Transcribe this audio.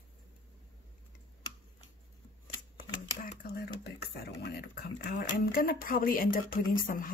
Pull it back a little bit because I don't want it to come out. I'm gonna probably end up putting some